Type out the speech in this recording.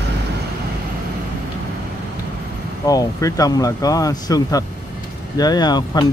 Ồ, phía trong là có xương thịt với khoanh.